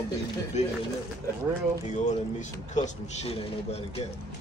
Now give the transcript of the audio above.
Be bigger than that. For real? He ordered me some custom shit ain't nobody got.